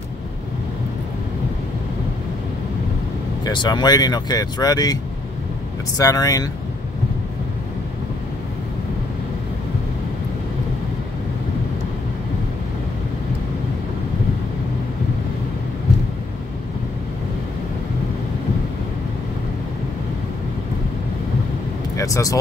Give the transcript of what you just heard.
Okay, so I'm waiting. Okay, it's ready. It's centering. It says hold.